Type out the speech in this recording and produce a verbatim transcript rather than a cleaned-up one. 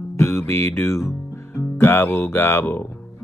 Dooby doo, gobble gobble.